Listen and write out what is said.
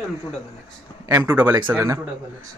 M to double X. M to double XL रहना. M to double X.